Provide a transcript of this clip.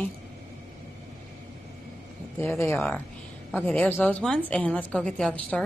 There they are. Okay, there's those ones, and let's go get the other stars.